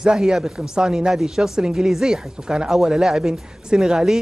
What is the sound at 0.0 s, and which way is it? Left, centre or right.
Speech, centre.